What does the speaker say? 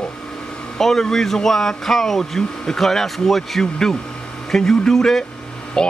Only reason why I called you because that's what you do. Can you do that? Or